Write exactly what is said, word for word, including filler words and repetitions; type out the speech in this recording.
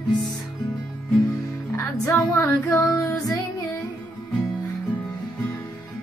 I don't wanna go losing it.